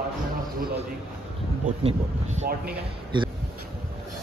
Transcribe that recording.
Zoology. Botany. Botany का है।